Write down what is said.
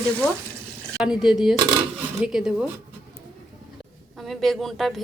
দেবো, পানি দিয়ে দিয়েছি, ঢেকে দেবো। আমি বেগুনটা।